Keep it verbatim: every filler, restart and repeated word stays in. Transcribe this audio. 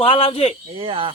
હાલ આવજે. એ હા.